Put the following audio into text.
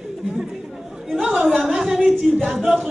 You know, when we are mentioning chief, there's no.